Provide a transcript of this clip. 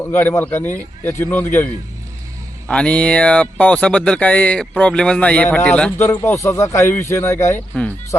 गाडी मालकांनी याची नोंद घ्यावी. आणि पावसाबद्दल काही प्रॉब्लेमच नाही आहे फाटीला? अजून तर पावसाचा काही विषय नाही काय.